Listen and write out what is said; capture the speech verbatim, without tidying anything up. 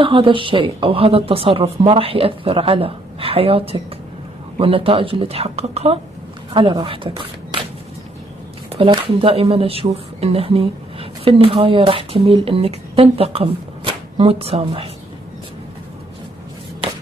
هذا الشيء أو هذا التصرف ما راح يأثر على حياتك والنتائج اللي تحققها، على راحتك. ولكن دائما أشوف إن هني في النهاية راح تميل إنك تنتقم مو تسامح.